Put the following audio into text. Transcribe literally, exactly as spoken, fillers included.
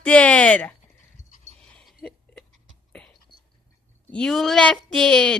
It. You left it.